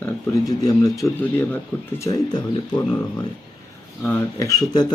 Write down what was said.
তারপরে যদি আমরা 14 দিয়ে ভাগ করতে চাই তাহলে 15 হয়। আর 143।